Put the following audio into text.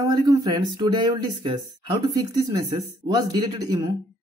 Assalamualaikum friends, today I will discuss how to fix this message was deleted imo.